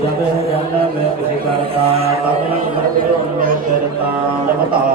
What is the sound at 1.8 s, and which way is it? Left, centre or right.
Speech, centre.